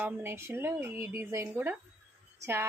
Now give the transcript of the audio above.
కాంబినేషన్లో ఈ డిజైన్ కూడా చాలా.